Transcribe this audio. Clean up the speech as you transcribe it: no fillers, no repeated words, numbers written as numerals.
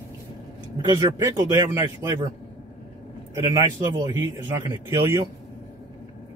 Because they're pickled, they have a nice flavor. And a nice level of heat. It's not going to kill you.